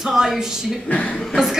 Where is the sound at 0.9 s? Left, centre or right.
Left.